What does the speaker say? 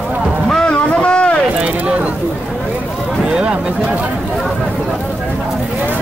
Idea లేదు. ఏమో అమ్మేశారు.